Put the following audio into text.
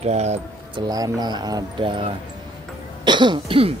Ada celana, ada.